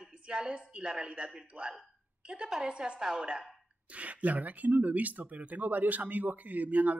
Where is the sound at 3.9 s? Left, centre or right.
Right.